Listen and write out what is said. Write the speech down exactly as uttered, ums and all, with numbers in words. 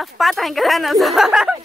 Las patas en que sean nosotros.